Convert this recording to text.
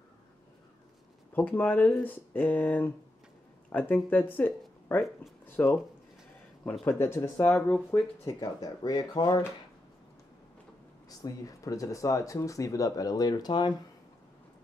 Pokemon it is, and I think that's it, right? So I'm going to put that to the side real quick, take out that rare card, sleeve, put it to the side too, sleeve it up at a later time.